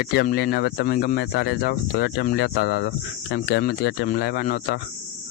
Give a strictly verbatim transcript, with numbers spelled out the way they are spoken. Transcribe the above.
ATM લઈને હવે તમે ગમે ત્યારે જાઓ તો એટીએમ લેતા જાજો, કેમ કે અમે તો એટીએમ લાવ્યા નહોતા.